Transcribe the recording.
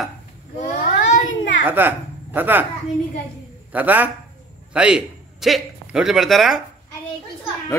తాత తాత తాత సాయి ఛీ నోట్లు పెడతారా?